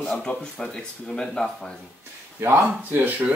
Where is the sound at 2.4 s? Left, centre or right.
Right.